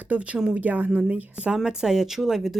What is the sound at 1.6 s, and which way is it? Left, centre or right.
Speech, centre.